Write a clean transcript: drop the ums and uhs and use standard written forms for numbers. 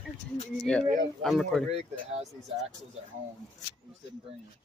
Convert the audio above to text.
Yeah, I'm recording. Rig that has these axles at home. We just didn't bring it.